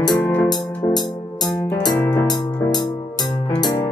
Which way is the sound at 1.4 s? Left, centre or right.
Left.